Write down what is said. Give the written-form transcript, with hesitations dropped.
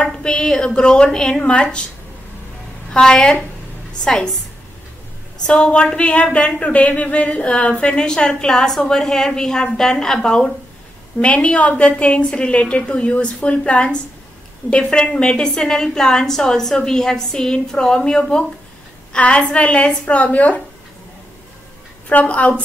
Be grown in much higher size. So what we have done today, we will finish our class over here. We have done about many of the things related to useful plants, different medicinal plants also we have seen from your book as well as from outside.